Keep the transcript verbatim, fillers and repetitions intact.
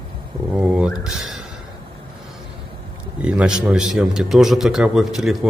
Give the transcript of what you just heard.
Вот. И ночной съемки тоже таковой в телефоне.